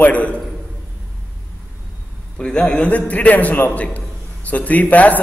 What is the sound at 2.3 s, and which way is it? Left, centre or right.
A man's voice, centre.